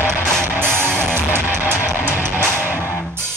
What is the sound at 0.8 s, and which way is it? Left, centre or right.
Music, right.